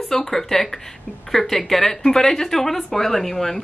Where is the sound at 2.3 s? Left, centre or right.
Centre.